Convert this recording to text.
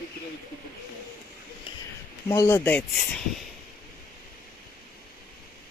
Молодець.